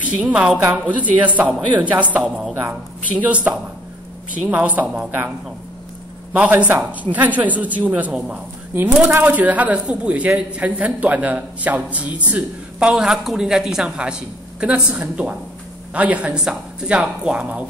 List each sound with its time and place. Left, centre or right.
0.0 s a woman's voice: centre
2.2 s a woman's voice: centre
3.2 s a man's voice: centre
6.3 s a man's voice: centre